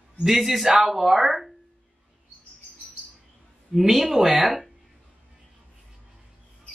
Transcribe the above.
This is our minuend.